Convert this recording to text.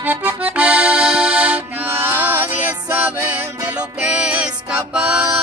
Nadie sabe de lo que es capaz.